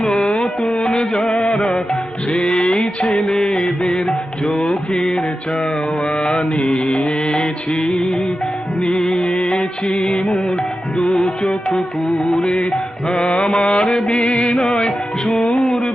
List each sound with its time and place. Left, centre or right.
0.0 s music: left
4.6 s mantra: left
6.1 s music: centre